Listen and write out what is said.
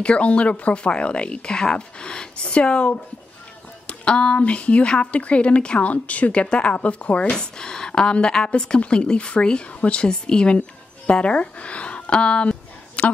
Your own little profile that you can have. So you have to create an account to get the app, of course. The app is completely free, which is even better.